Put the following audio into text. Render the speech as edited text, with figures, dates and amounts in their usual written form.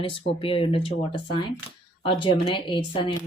Scorpio ఉండొచ్చు, water sign, or Gemini, air sign.